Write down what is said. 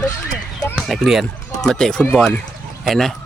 นักเรียนมาเตะฟุตบอลเห็นไหม